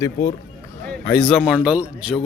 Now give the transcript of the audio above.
Aiza mandal,